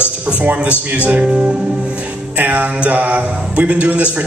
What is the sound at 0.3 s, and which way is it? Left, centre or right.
A man's voice, right.